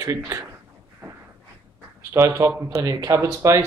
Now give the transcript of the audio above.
Electric stovetop and plenty of cupboard space.